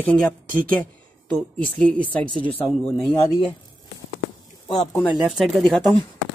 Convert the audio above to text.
देखेंगे आप, ठीक है। तो इसलिए इस साइड से जो साउंड वो नहीं आ रही है। और आपको मैं लेफ्ट साइड का दिखाता हूँ।